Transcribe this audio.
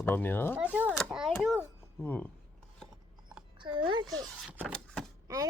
그러면 나도, 나도. 응. 강아지.